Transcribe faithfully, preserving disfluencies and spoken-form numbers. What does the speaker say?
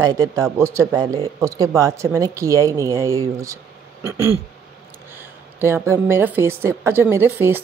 आए थे तब, उससे पहले उसके बाद से मैंने किया ही नहीं है ये यूज़। तो यहाँ पे मेरे फेस से, अच्छा मेरे फेस।